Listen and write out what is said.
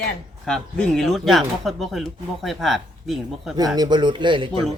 ครับ วิ่งนี่หลุดยากบ่ค่อยหลุดบ่ค่อยพลาด วิ่งบ่ค่อยพลาด วิ่งนี่บ่หลุดเลยเลย บ่หลุด